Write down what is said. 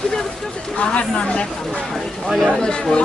I have none left, I'm afraid.